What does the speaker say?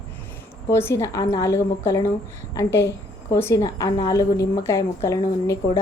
కోసిన ఆ 4 ముక్కలను, అంటే కోసిన ఆ 4 నిమ్మకాయ ముక్కలను అన్నీ కూడా.